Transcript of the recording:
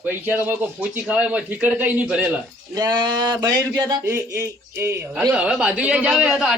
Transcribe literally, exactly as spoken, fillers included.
પૈસા તો કોઈ ફોચી ખાવાય એમાં ઠીકડ કઈ નહીં ભરેલા. લે, બે રૂપિયા હતા. એ એ એ હા તો હવે બાજુ જ આવે તો.